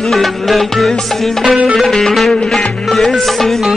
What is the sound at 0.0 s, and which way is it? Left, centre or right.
Music, centre.